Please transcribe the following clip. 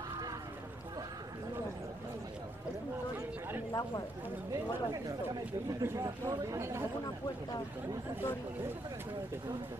Es un tori en el agua, igual bajito. Una puerta, un tori.